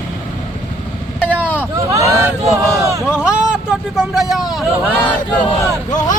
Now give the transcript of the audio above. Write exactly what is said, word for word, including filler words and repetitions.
జోహార్ దొడ్డి కొమరయ్య. జోహార్.